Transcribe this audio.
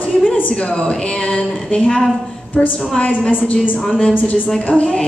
A few minutes ago, and they have personalized messages on them, such as like, oh hey,